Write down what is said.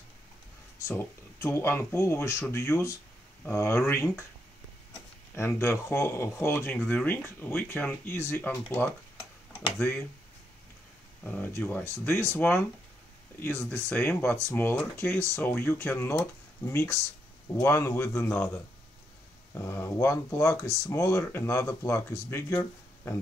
So to unpull we should use a ring, and holding the ring we can easily unplug the device. This one is the same but smaller case, so you cannot mix one with another. One plug is smaller, another plug is bigger, and